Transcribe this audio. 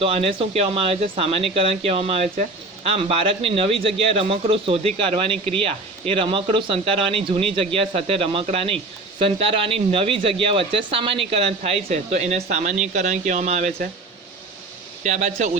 તો આને શું કહેવામાં આવે છે? સામાન્યકરણ કહેવામાં આવે છે. આમ બાળકની નવી જગ્યાએ રમકડું શોધી કાઢવાની ક્રિયા એ રમકડું સંતાડવાની જૂની જગ્યા સાથે રમકડાની સંતાડવાની નવી જગ્યા વચ્ચે સામાન્યકરણ થાય છે, તો એને સામાન્યકરણ કહેવામાં આવે છે. ત્યારબાદ છે.